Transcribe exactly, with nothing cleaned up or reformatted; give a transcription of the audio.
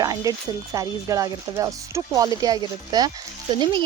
Branded silk ಸ್ಯಾರೀಸ್ಗಳಾಗಿರ್ತವೆ, ಅಷ್ಟು quality ಆಗಿರುತ್ತೆ. So ನಿಮಗೆ.